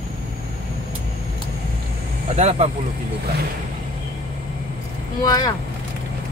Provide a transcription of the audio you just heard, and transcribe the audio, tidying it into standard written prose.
Ada 80 kilo berat. Semuanya.